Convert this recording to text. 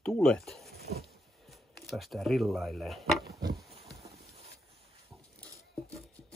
Tulet. Päästään rillailemaan.